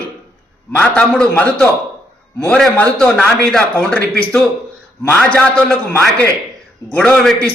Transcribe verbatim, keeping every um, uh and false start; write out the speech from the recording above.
మా తమ్ముడు మధుతో, మోరే మధుతో నా మీద కౌంటర్ ఇప్పిస్తూ మా జాతులకు మాకే గొడవ పెట్టి.